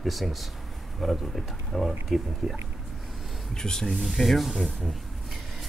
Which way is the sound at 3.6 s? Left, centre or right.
Centre.